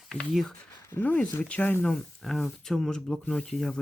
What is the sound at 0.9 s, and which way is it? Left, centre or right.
Speech, left.